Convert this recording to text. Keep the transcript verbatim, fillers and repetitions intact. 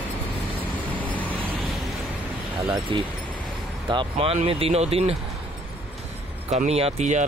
हालांकि तापमान में दिनों दिन कमी आती जा।